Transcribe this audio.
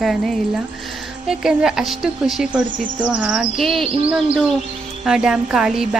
ಇಲ್ಲ, ಯಾಕೆಂದರೆ ಅಷ್ಟು ಖುಷಿ ಕೊಡ್ತಿತ್ತು. ಹಾಗೆ ಇನ್ನೊಂದು ಡ್ಯಾಮ್ ಕಾಳಿ.